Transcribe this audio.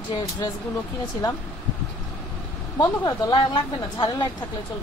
যে ড্রেসগুলো কিনেছিলাম, বন্ধ করে তো লাগবে না, ঝাড়ের লাইট থাকলে চলবে।